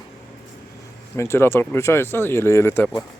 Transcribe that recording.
Вентилятор включається, еле-еле тепло.